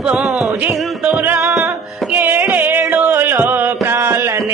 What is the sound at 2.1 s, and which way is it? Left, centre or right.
Music, right.